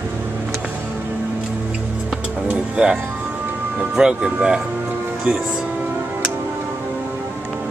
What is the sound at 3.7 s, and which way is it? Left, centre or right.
Speech, centre.